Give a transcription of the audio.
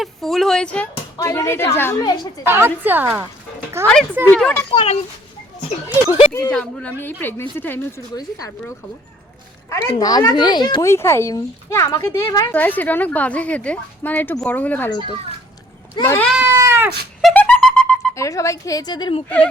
ফুল হয়েছে এখানে, এটা জামরুল এসেছে। আচ্ছা। আরে ভিডিওটা কর। আমি এদিকে জামরুল আমি এই প্রেগন্যান্সি টাইমে শুরু করেছি, তারপরেও খাবো। না ধুয়ে মুই খাইম। আমাকে দে এবার। তাই সেটা অনেক বাজে খেতে, মানে একটু বড় হলে ভালো হতো। এটা সবাই খেয়েছে, এদের মুখটা।